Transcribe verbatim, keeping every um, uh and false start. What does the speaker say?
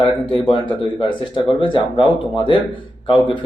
তারা কিন্তু এই বয়ানটা তৈরি করার চেষ্টা করবে যে আমরাও তোমাদের কাউকে।